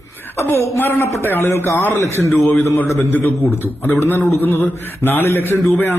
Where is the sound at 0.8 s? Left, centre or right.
Left.